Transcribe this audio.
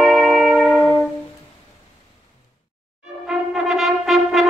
(no speech)